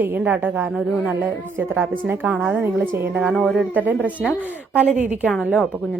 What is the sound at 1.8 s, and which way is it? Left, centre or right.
A woman's voice, right.